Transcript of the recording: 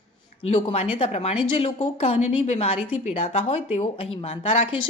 લોકમાન્યતા પ્રમાણે જે લોકો કાનની બીમારીથી પીડાતા હોય તેઓ અહીં માનતા રાખે છે.